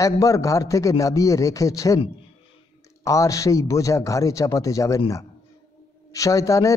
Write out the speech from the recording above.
একবার ঘাড় থেকে নাবিয়ে রেখেছেন, আর সেই বোঝা ঘাড়ে চাপাতে যাবেন না। শয়তানের।